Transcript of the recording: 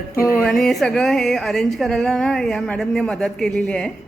हो, आणि हे सगळं हे अरेंज करायला ना या मॅडमने मदत केलेली आहे.